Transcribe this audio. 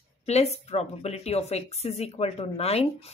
plus probability of x is equal to 9.